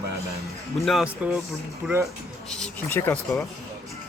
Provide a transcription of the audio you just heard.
Bayağı beğendim. Bu ne Aspava? Bura Şimşek Aspava.